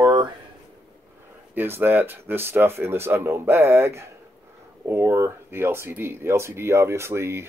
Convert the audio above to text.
Or is that this stuff in this unknown bag, or the LCD? The LCD obviously